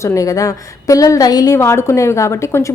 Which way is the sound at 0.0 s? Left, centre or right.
Left.